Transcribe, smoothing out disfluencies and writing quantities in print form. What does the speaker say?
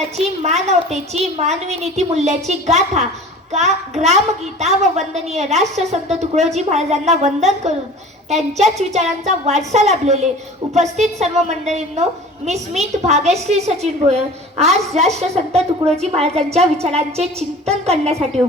मानवतेची, मानवी नीती मूल्याची गाथा का ग्रामगीता व वंदनीय राष्ट्रसंत तुकडोजी महाराजांना वंदन करून त्यांच्याच विचारांचा वारसा लाभलेले उपस्थित सर्व मंडळींनो, मी स्मित भाग्यश्री सचिन भोयर आज राष्ट्रसंत तुकडोजी महाराजांच्या विचारांचे चिंतन करण्यासाठी.